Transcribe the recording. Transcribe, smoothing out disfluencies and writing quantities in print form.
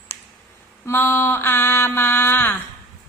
มออามา